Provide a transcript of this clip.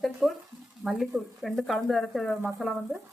தூள், மல்லித்தூள் ரெண்டும் கலந்து அரைச்ச மசாலா வந்து.